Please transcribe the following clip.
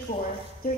4, 3.